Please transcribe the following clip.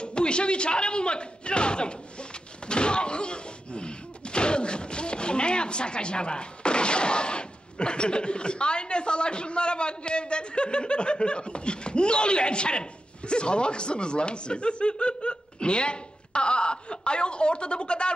Bu işe bir çare bulmak lazım. Ne yapsak acaba? Ay ne salak, şunlara bak Cevdet. Ne oluyor hemşerim? Salaksınız lan siz. Niye? Aa, ayol ortada bu kadar.